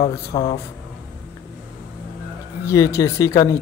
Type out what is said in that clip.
साफ। ये चेसी का।